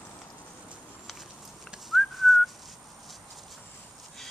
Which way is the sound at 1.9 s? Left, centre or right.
Centre.